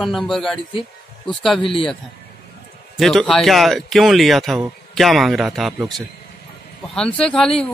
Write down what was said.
Number गाड़ी थी, उसका भी लिया था। नहीं तो क्या क्यों लिया था वो, क्या मांग रहा था आप लोग से? हमसे खाली।